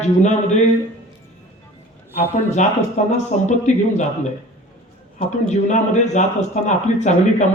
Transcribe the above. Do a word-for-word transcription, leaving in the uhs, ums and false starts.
जीवनामध्ये आपण जात असताना संपत्ती घेऊन जात नाही. आपण जीवनामध्ये जात असताना आपली चांगली कामं.